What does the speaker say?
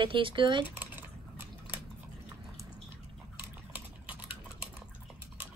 It tastes good?